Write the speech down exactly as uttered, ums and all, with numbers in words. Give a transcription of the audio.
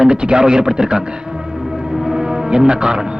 தங்கச்சிக்கு யாரோ ஏற்படுத்திருக்காங்க. என்ன காரணம்?